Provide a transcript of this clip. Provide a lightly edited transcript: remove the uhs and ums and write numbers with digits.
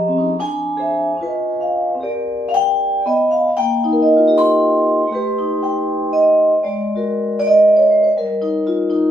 (no speech)